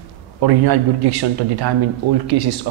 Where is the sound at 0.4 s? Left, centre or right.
Right.